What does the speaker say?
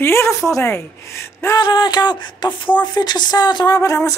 Beautiful day. Now that I got the four feature set of the robot.